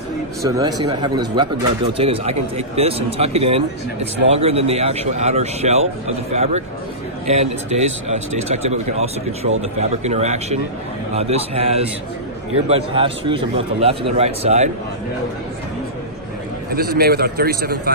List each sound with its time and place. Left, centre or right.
0.4 s speech: centre
16.7 s speech: right